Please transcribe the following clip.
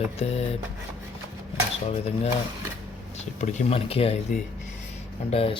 అయితే సో ఆ విధంగా ఇప్పటికీ మనకి ఇది అంటే.